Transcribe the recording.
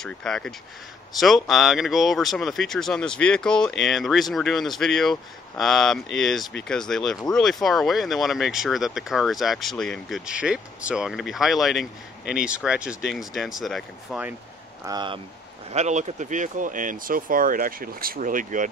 Package. So I'm going to go over some of the features on this vehicle, and the reason we're doing this video is because they live really far away and they want to make sure that the car is actually in good shape. So I'm going to be highlighting any scratches, dings, dents that I can find. I've had a look at the vehicle, and so far it actually looks really good.